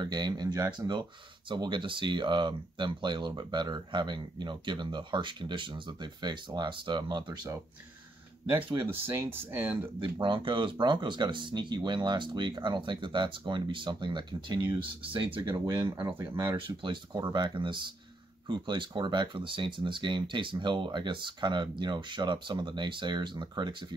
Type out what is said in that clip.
Game in Jacksonville. So we'll get to see them play a little bit better, having, given the harsh conditions that they've faced the last month or so. Next, we have the Saints and the Broncos. Broncos got a sneaky win last week. I don't think that that's going to be something that continues. Saints are going to win. I don't think it matters who plays the quarterback in this, who plays quarterback for the Saints in this game. Taysom Hill, I guess, kind of, shut up some of the naysayers and the critics, if you